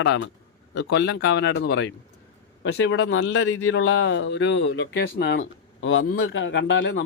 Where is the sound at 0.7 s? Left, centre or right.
Left.